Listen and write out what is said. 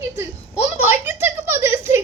Oğlum hangi takıma destek?